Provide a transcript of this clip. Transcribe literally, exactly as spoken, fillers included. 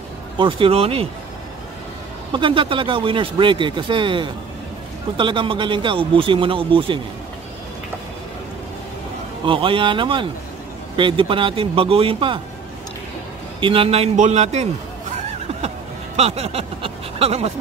Or si Ronnie. Maganda talaga winner's break eh, kasi kung talagang magaling ka, ubusin mo nang ubusin eh. O kaya naman, pwede pa natin baguhin pa. Ina nine ball natin. para, para mas